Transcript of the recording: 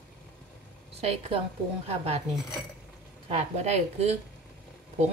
ใส่เครื่องปรุงค่ะ บาดนี้ ขาดบ่ได้ก็คือ